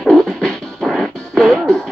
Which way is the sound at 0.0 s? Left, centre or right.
Centre.